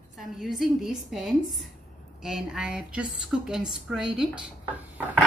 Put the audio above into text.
So I'm using these pans and I have just cooked and sprayed it.